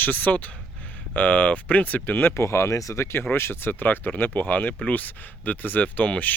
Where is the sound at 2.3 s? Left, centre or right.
Left.